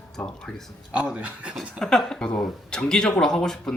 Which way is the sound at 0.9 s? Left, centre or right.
Centre.